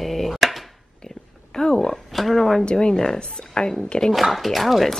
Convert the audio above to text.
Oh, I don't know why I'm doing this. I'm getting coffee out. It's